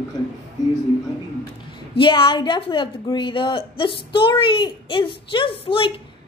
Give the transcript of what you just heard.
Confusing. I mean, Yeah, I definitely have to agree. The story is just like.